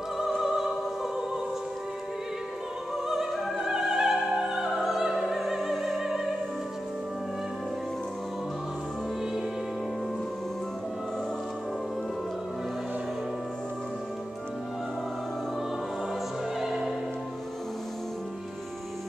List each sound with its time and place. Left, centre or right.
0.4 s opera: centre
3.1 s opera: centre
16.5 s music: centre